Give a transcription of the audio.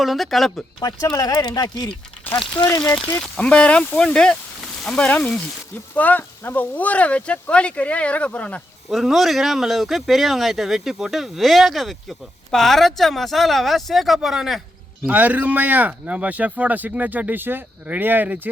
வந்து கலப்பு பச்சை மிளகாய் 2 கீரி, கஸ்தூரி மேத்தி 50 கிராம் பூண்டு, 50 கிராம் இஞ்சி. இப்போ நம்ம ஊற வச்ச கோழிக்கறியாக இறக்க போகிறோம்ண்ணா. ஒரு 100 கிராம் அளவுக்கு பெரிய வெங்காயத்தை வெட்டி போட்டு வேக வைக்க போகிறோம். இப்போ அரைச்ச மசாலாவை சேர்க்க போறானே. அருமையா நம்ம ஷெஃபோட signature dish ready ஆயிருச்சு.